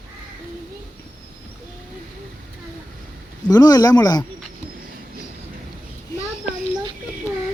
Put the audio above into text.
വീണു അല്ലേ മോളെ?